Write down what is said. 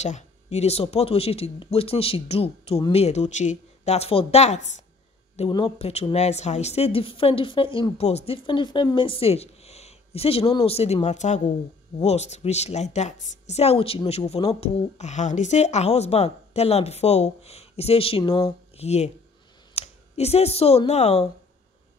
You dey support wetin she do to May Edochie, that for that, they will not patronize her. He say different different inbox, different different message. He say she no know say the matter go worst reach like that. He say how she know she go for not pull her hand. He say her husband tell am before. He say she no hear. He say so now.